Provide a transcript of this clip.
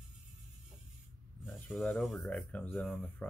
That's where that overdrive comes in on the front.